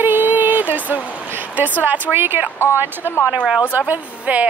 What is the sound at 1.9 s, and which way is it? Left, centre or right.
Speech, right.